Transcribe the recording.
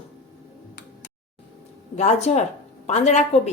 ગાજર, પાંદડા કોબી.